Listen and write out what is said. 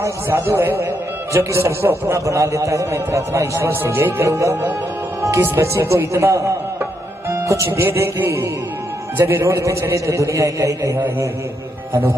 जादू है जो कि सबको अपना बना लेता है। मैं प्रार्थना ईश्वर से यही करूंगा कि इस बच्चे को इतना कुछ दे दे कि जब ये रोड पे चले तो दुनिया कहे कि हाँ, ये।